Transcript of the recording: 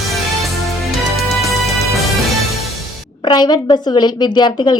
Private ബസ്സുകളിൽ വിദ്യാർത്ഥികൾ.